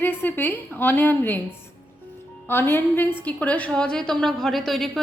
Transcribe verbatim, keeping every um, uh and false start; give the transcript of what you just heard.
Recipe onion rings. Onion rings কী করে সহজেই তোমরা ঘরে তৈরি করে।